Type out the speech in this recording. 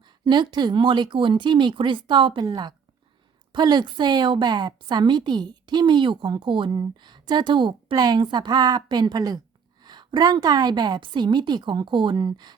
นึกถึงโมเลกุลที่มีคริสตัลเป็นหลัก ผลึกเซลล์แบบสามมิติที่มีอยู่ของคุณ จะถูกแปลงสภาพเป็นผลึก ร่างกายแบบสี่มิติของคุณ